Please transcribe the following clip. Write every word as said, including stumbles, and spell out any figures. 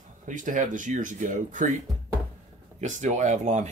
I used to have this years ago. Crete. I guess the old Avalon.